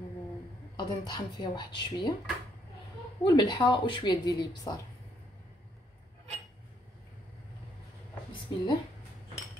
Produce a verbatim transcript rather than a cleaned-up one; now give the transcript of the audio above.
غادي نطحن فيها واحد شوية، والملحه وشوية ديال الابزار. بسم الله.